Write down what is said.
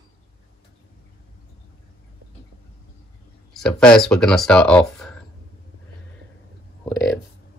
So first we're going to start off with